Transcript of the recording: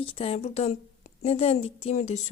İki tane buradan neden diktiğimi de